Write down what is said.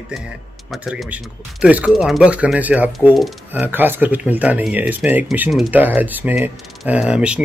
देखते हैं मच्छर की मशीन को। तो इसको अनबॉक्स करने से आपको खास कर कुछ मिलता नहीं है। इसमें एक मशीन मिलता है जिसमें मशीन।